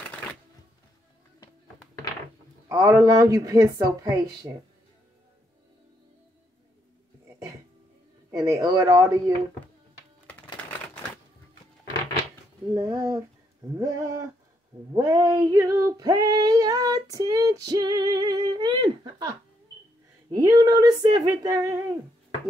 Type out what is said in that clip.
All along you've been so patient. And they owe it all to you. Love the way you pay attention. You notice everything.